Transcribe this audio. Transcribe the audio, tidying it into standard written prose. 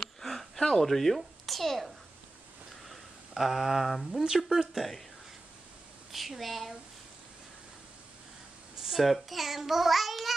How old are you? 2. When's your birthday? 12. September.